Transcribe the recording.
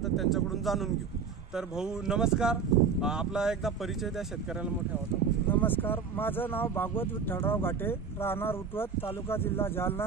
तर त्यांच्याकडून जाणून घेऊ. तर भाऊ नमस्कार, आपला एकदा परिचय द्या शेतकऱ्याला मोठ्या होता. नमस्कार, माझं नाव भागवत विठ्ठलराव घाटे, राहणार उटवत, तालुका जिल्हा जालना.